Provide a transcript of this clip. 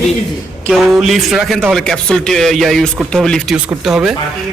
কেউ লিফট রাখেন তাহলে ক্যাপসুল ইউজ করতে হবে, লিফট ইউজ করতে হবে।